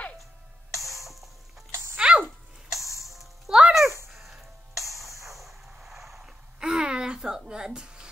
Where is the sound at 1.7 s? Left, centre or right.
Right.